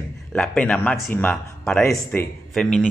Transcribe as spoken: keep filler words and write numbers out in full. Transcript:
La pena máxima para este feminicidio.